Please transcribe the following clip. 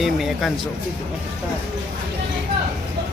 Me kan choh kit.